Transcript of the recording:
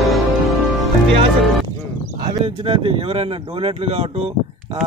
ఆవించినది ఎవరైనా డోనేట్లు కావచ్చు.